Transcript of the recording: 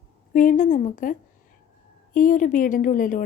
വീണ്ടും നമുക്ക് ഈ ഒരു ബീഡിന്റെ ഉള്ളിലൂടെ.